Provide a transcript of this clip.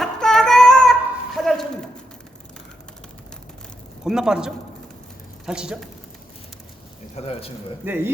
갔다가 타자를 칩니다. 겁나 빠르죠? 잘 치죠? 다 잘 치는 거예요? 네.